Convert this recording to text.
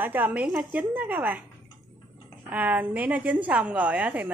Cho miếng nó chín đó các bạn. Miếng nó chín xong rồi á thì mình.